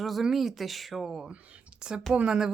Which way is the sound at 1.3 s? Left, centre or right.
Right.